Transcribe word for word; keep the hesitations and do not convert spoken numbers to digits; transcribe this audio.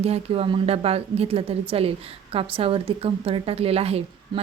घ्या किंवा मग डबा घेतला तरी चालेल. कापसावरती कम्फर्ट टाकलेला आहे. मला.